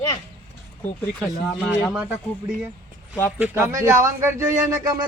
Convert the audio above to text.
ખોપરી ખસી મારા માટે ખોપડી હે. તો આપણું તમે જવાનું કરજો યાર, નકર હમણાં.